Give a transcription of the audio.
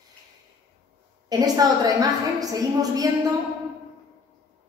En esta otra imagen seguimos viendo